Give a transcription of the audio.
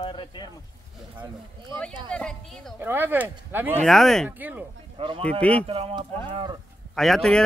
Derretir, mucho. Pollo derretido. Pero jefe, la mía. Mira, ve. Tranquilo. Pero más Pipí. adelante la vamos a poner. Allá te viene.